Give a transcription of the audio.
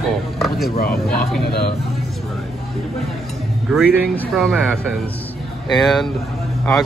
Look at Rob walking it up. That's right. Greetings from Athens and.